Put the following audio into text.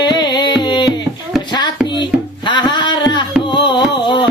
সাথী হারা।